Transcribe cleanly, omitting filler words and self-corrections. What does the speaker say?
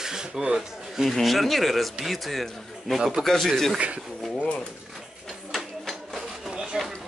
Вот. Шарниры разбитые. Ну-ка, покажите. Вот.